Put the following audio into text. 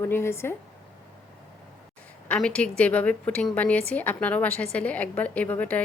হয়েছে। আমি ঠিক যেভাবে পুডিং বানিয়েছি আপনারাও বাসায় চাইলে একবার এভাবে ট্রাই।